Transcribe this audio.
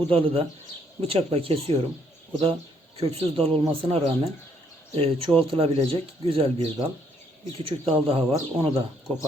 Bu dalı da bıçakla kesiyorum. Bu da köksüz dal olmasına rağmen çoğaltılabilecek güzel bir dal. Bir küçük dal daha var. Onu da koparıyorum.